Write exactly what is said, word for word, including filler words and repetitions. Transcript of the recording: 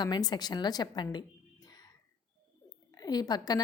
Comment సెక్షన్లో చెప్పండి. ఈ పక్కన.